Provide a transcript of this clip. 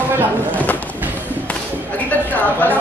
Agitad ka.